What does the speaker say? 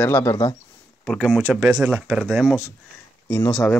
La verdad, porque muchas veces las perdemos y no sabemos.